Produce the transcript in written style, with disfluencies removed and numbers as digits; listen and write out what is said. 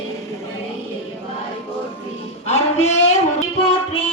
அருவே உரி போற்றி.